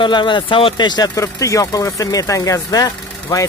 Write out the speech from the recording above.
Mana zavodda ishlab turibdi, yoqilg'isi metan gazda va.